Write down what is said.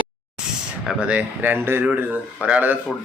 അപ്പൊ അതെ, രണ്ടുപേരും ഇവിടെ ഇരുന്ന് ഒരാള് ഫുഡ്.